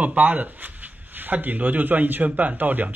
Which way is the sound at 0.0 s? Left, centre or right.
Right.